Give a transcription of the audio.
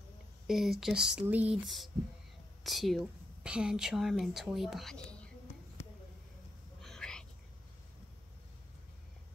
It just leads to Pancharm and Toy Bonnie. Right.